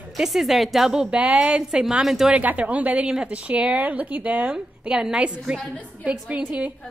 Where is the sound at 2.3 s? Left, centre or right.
Right.